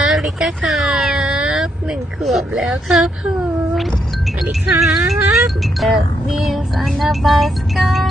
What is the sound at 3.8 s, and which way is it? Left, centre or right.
Music, centre.